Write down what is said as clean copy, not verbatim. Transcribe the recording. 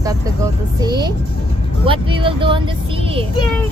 Got to go to sea. What we will do on the sea?